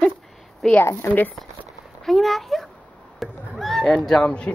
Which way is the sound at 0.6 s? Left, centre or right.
Centre.